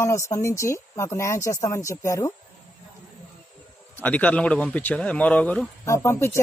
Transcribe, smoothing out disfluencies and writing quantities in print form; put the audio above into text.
స్పందించి మాకు న్యాయం చేస్తామని చెప్పారు. అధికారులను కూడా పంపించారా ఎంఆర్ఓ గారు? పంపించారు.